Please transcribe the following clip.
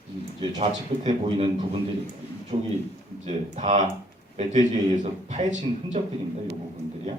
이제 좌측 끝에 보이는 부분들이 이쪽이 이제 다 멧돼지에 의해서 파헤친 흔적들입니다. 이 부분들이요.